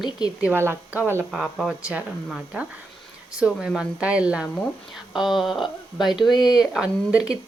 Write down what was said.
కీర్తి వాళ్ళ అక్క వాళ్ళ పాప వచ్చారనమాట. సో మేమంతా వెళ్ళాము. బయట అందరికీ.